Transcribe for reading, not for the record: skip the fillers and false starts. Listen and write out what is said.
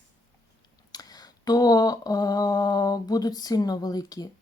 То будуть сильно великі.